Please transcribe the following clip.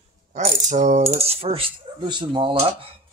All right, so let's first loosen them all up.